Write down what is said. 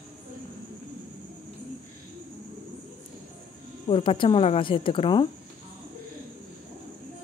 ஒரு பச்சை மிளகா சேர்த்துக்கிறோம்.